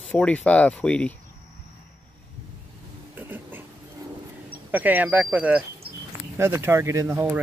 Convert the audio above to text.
45 Wheatie. Okay, I'm back with another target in the hole right